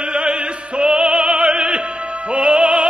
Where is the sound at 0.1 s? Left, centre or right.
Right.